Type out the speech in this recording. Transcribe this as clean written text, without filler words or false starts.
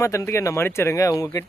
ஏமாத்துனதுக்கு என்ன மன்னிச்சிருங்க. உங்ககிட்ட.